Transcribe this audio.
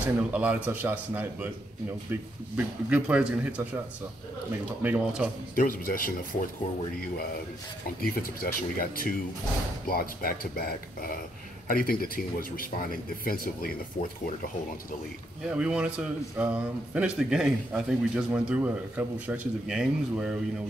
Seen a lot of tough shots tonight, but you know, big, big, good players are gonna hit tough shots, so make them all tough. There was a possession in the fourth quarter where you, on defensive possession, we got two blocks back to back. How do you think the team was responding defensively in the fourth quarter to hold on to the lead? Yeah, we wanted to finish the game. I think we just went through a couple of stretches of games where, you know,